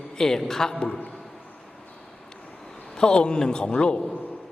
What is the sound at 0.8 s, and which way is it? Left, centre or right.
Speech, left.